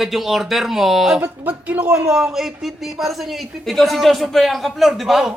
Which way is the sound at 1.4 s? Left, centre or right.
Right.